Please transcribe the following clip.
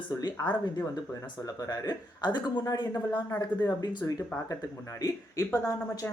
சொல்லி அரவிந்தே வந்து பார்த்தீங்கன்னா சொல்ல போறாரு. அதுக்கு முன்னாடி என்னவெல்லாம் நடக்குது அப்படின்னு சொல்லிட்டு பார்க்கறதுக்கு முன்னாடி இப்பதான் நம்ம